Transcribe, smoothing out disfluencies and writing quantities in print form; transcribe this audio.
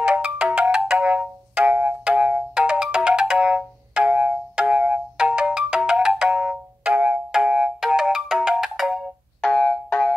(no speech)